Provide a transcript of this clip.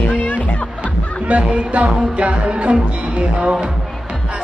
ไม่ต้องการของเกี่ยว